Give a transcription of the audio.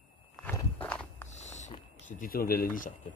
Si titolo delle risate.